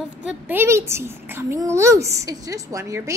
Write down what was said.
Of the baby teeth coming loose. It's just one of your baby.